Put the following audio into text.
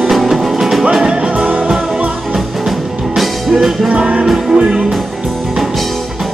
Well, I want is a driving wheel.